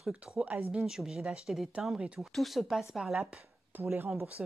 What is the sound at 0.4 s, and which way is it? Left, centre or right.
Speech, right.